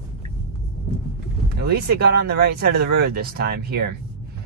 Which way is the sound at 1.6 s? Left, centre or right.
Right.